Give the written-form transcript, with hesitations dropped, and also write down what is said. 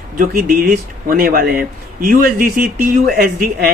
जो कि डीलिस्ट होने वाले हैं। USDC, TUSD।